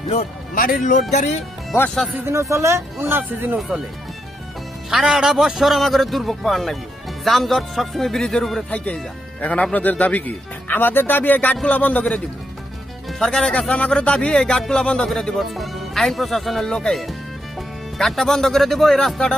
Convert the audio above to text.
Load মাটির load গাড়ি বর্ষা সিজনও চলে, অন্য সিজনও চলে। সারাটা বছর আমাদের দুর্ভোগ পাওয়ার লাগে, যানজট সবসময় ব্রিজের উপরে থাইকেই যায়। এখন আপনাদের দাবি কি? আমাদের দাবি এই ঘাটগুলা বন্ধ করে দিব। সরকারের কাছে আমাদের দাবি এই ঘাটগুলা বন্ধ করে দিব। আইন প্রশাসনের লোক ঘাটটা বন্ধ করে দিব, এই রাস্তাটা।